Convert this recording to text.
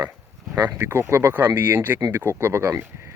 Ha, bir kokla bakalım, bir yenecek mi, bir kokla bakalım.